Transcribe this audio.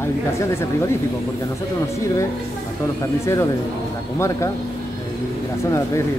Habilitación de ese frigorífico, porque a nosotros nos sirve, a todos los carniceros de la comarca, de la zona de